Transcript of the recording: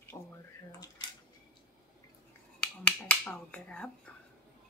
और compact powder आप।